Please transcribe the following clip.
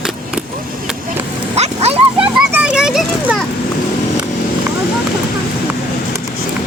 Bak öyle gördün mü?